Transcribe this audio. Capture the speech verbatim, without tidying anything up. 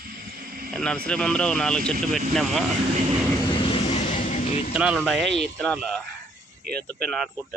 Nursery ముందర ఒక నాలుగు చెట్లు పెట్టినాము. ఈ విత్తనాలు ఉన్నాయి. ఈ విత్తనాలు ఎత్తుపోయి నాటుకుంటే.